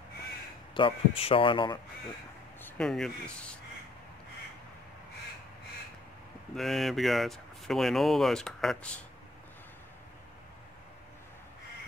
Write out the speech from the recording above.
Up shine on it. Let's get this. There we go. It's going to fill in all those cracks.